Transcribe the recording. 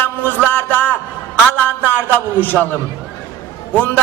Temmuzlarda alanlarda buluşalım. Bundan